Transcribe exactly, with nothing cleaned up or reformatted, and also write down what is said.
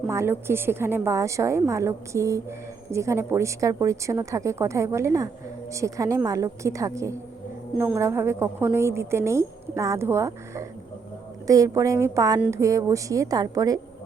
মা লক্ষ্মী সেখানে বাস হয়। মা লক্ষ্মী যেখানে পরিষ্কার পরিচ্ছন্ন থাকে, কথায় বলে না, সেখানে মা লক্ষ্মী থাকে। নোংরাভাবে কখনোই দিতে নেই, না ধোয়া। তো এরপরে আমি পান ধুয়ে বসিয়ে তারপরে।